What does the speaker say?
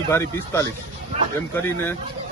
ભારી 45 એમ કરીને.